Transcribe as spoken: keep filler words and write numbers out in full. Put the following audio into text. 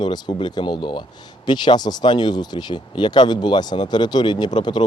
Республіки Молдова. Під час останньої зустрічі, яка відбулася на території Дніпропетровської